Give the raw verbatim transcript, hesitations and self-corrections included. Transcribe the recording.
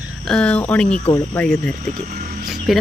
ഉണങ്ങിക്കോളും വൈകുന്നേരത്തേക്ക്. പിന്നെ.